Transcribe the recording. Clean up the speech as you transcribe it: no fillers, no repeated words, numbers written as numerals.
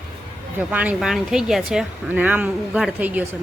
જો પાણી પાણી થઈ ગયા છે અને આમ ઉઘાડ થઈ ગયો છે.